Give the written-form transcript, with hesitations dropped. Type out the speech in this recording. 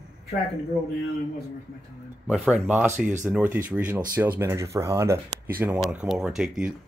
Tracking the girl down, it wasn't worth my time. My friend Mossy is the Northeast Regional Sales Manager for Honda. He's going to want to come over and take these.